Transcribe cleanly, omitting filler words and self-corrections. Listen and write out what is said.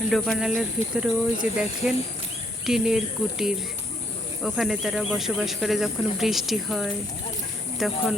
ডোবানালার ভিতরে ওই যে দেখেন টিনের কুটির, ওখানে তারা বসবাস করে। যখন বৃষ্টি হয় তখন।